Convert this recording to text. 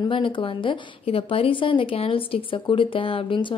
நண்பனுக்கு வந்து இதை பரிசாக இந்த கேண்டில் ஸ்டிக்ஸை கொடுத்தேன் அப்படின்னு.